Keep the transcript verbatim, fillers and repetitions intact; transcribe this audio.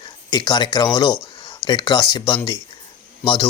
ఈ కార్యక్రమంలో red cross సిబ్బంది మధు.